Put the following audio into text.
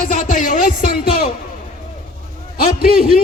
जाता एवढंच सांगतो, अपनी.